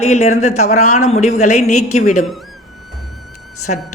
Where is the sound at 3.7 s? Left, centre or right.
Left.